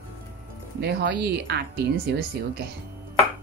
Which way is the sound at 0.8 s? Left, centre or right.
Right.